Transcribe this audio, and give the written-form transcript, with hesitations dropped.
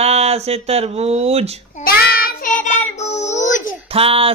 ता से तरबूज। ता से तरबूज। था।